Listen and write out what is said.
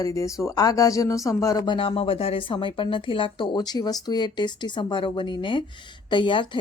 કરી દઈશું. આ ગાજરનો સંભારો બનાવવામાં વધારે સમય પણ નથી લાગતો, ઓછી વસ્તુએ ટેસ્ટી સંભારો બનીને તૈયાર થઈ.